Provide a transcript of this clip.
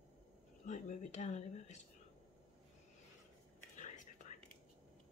Might move it down a little bit. No, it's fine.